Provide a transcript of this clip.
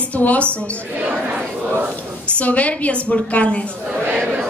Majestuosos, soberbios volcanes.